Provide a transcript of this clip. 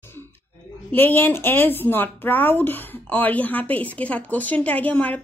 Lion is not proud, और यहाँ पे इसके साथ क्वेश्चन टैग है हमारे।